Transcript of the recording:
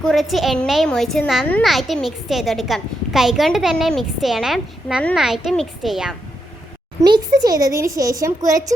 കുറച്ച് എണ്ണയും ഒഴിച്ച് നന്നായിട്ട് മിക്സ് ചെയ്തെടുക്കാം. കൈകൊണ്ട് തന്നെ മിക്സ് ചെയ്യണേ. നന്നായിട്ട് മിക്സ് ചെയ്യാം. മിക്സ് ചെയ്തതിന് ശേഷം കുറച്ച്